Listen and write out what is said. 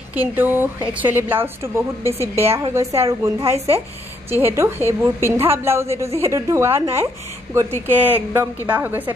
কিন্তু একচুৱেলি ব্লাউজটো বহুত বেছি বেয়া হৈ গৈছে আৰু গোন্ধাইছে, যিহেতু এইবোৰ পিন্ধা ব্লাউজ, এইটো যিহেতু ধোৱা নাই, গতিকে একদম কিবা হৈ গৈছে।